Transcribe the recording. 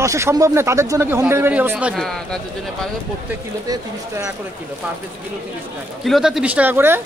আসা সম্ভব না, তাদের জন্য কি হোম ডেলিভারি ব্যবস্থা থাকবে? হ্যাঁ, তাদের জন্য পারবে। প্রত্যেক কিলোতে 30 টাকা করে kilo, per piece kilo 30 টাকা। কিলোতে 30 টাকা করে।